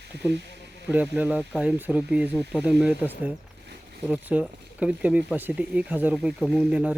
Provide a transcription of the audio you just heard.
तिथून पुढे आपल्याला कायमस्वरूपी याचं उत्पादन मिळत असतं. रोजचं कमीत कमी 500 ते 1000 रुपये कमवून देणार.